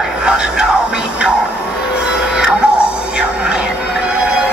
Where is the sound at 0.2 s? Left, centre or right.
Right.